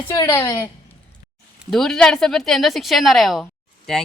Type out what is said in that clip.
ദൂരെ തടസ്സപ്പെടുത്തി എന്താ ശിക്ഷയെന്നറിയാവോ?